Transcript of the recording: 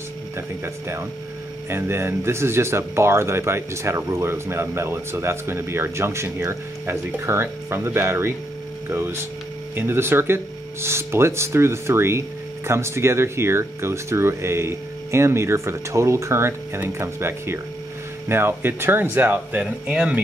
I think that's down. And then this is just a bar that I just had a ruler that was made out of metal, and so that's going to be our junction here as the current from the battery goes into the circuit, splits through the three, comes together here, goes through a ammeter for the total current, and then comes back here. Now, it turns out that an ammeter